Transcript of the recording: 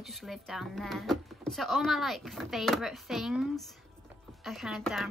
Just live down there. So all my like favourite things are kind of down.